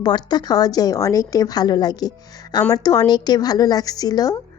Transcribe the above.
ভর্তা খাওয়া যায় অনেকটাই ভালো লাগে। আমার তো অনেকটাই ভালো লাগছিল।